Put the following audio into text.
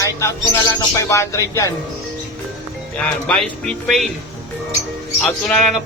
Kahit out ko na lang ng 500 yan. Yan, buy split fail. Out ko na lang ng